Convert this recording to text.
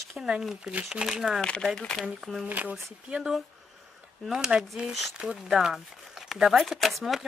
На ниппель. Еще не знаю, подойдут ли они к моему велосипеду, но надеюсь, что да. Давайте посмотрим.